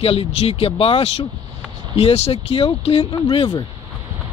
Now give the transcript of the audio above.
Aquele dique abaixo. E esse aqui é o Clinton River.